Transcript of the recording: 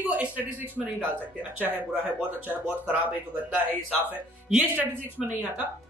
को स्टैटिस्टिक्स में नहीं डाल सकते, अच्छा है, बुरा है, बहुत अच्छा है, बहुत खराब है, तो गंदा है, ये साफ है, ये स्टैटिस्टिक्स में नहीं आता।